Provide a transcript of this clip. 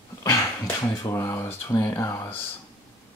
24 hours, 28 hours.